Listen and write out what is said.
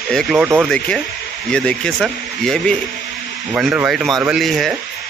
एक लॉट और देखिए, ये देखिए सर, ये भी wonder white marble ही है।